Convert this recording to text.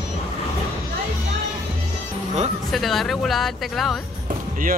¿Ah? Se te da regular el teclado, ¿eh? Y yo.